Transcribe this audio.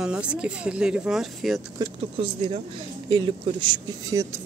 Ananas kefirleri var. Fiyatı 49 lira 50 kuruş bir fiyatı.